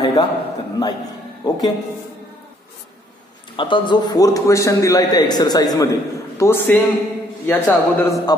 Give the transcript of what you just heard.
आहे का? तर नाही. ओके, आता जो फोर्थ क्वेश्चन दिलाय त्या एक्सरसाइजमध्ये, तो सेम याच्या अगोदर.